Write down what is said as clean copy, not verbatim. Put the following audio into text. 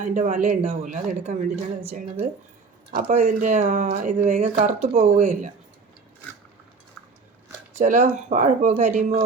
അതിന്റെ വല ഉണ്ടാവുമല്ലോ, അതെടുക്കാൻ വേണ്ടിയിട്ടാണ് ഇത് ചെയ്യണത്. അപ്പോൾ ഇതിന്റെ ഇത് വേഗം കറുത്ത് പോവുകയില്ല. ചില വാഴപ്പൂവൊക്കെ അരിയുമ്പോൾ.